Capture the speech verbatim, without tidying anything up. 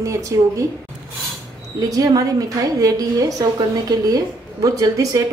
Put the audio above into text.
अच्छी होगी। लीजिए, हमारी मिठाई रेडी है सर्व करने के लिए। बहुत जल्दी सेट।